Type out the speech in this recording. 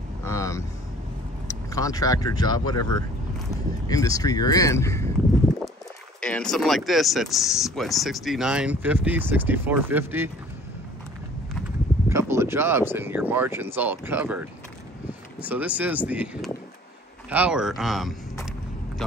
Contractor job, whatever industry you're in. And something like this, that's what, $69.50, $64.50. A couple of jobs and your margin's all covered. So this is the power.